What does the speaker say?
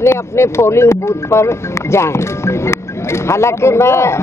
अपने अपने polling booth पर जाएं। हालांकि मैं